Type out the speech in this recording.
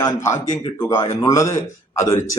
ഭാഗ്യം കിട്ടുക എന്നുള്ളത് അതൊരു